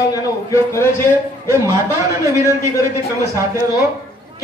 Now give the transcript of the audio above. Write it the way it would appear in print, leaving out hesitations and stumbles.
એનો ઉપયોગ કરે છે. એ માતાઓને મેં વિનંતી કરી હતી કે તમે સાથે રહો.